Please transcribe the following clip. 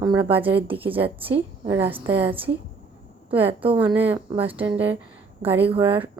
আমরা বাজারের দিকে যাচ্ছি, রাস্তায় আছি। তো এত মানে বাস স্ট্যান্ডের গাড়ি ঘোড়ার।